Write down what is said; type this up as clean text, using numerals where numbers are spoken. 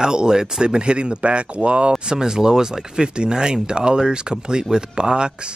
Outlets. They've been hitting the back wall, some as low as like $59, complete with box.